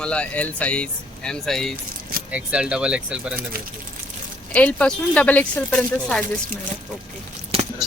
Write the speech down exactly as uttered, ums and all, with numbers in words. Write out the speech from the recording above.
मला L size, M size, X L, double X L पर्यंत मिळतील. एल पासून डबल एक्सेल पर्यंत हो. सायझेस मिळणार. ओके.